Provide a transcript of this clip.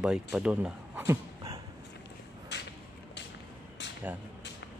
Bike pa doon ah. Yan.